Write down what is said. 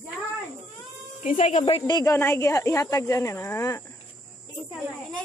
Kinsay ka birthday go na ihatag dyan na.